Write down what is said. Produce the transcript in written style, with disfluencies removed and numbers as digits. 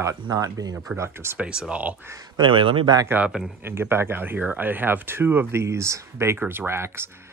Not being a productive space at all. But anyway, let me back up and get back out here. I have two of these baker's racks.